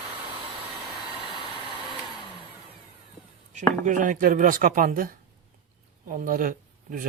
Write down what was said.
Şimdi gözenekleri biraz kapandı. Onları düzelttim.